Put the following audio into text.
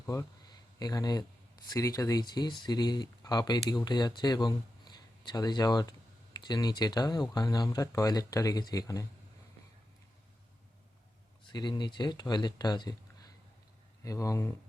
পর এখানে সিঁড়িটা দিয়েছি, সিঁড়ি আপ এইদিকে উঠে যাচ্ছে এবং ছাদে যাওয়ার যে নিচেটা ওখানে আমরা টয়লেটটা রেখেছি। এখানে সিঁড়ির নিচে টয়লেটটা আছে এবং।